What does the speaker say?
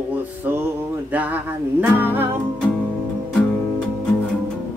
โซดาน้ำ